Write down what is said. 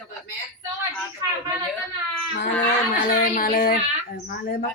สวัสดีค่ะป้ารัตนา มาเลยมาเลยมาเลยเออมาเลยมา